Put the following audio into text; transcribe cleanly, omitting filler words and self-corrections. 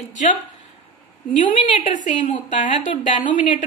जब numerator same होता है तो डेनोमिनेटर।